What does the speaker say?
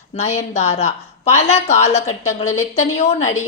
நயன்தாரா பல காலகட்டங்களில் எத்தனையோ.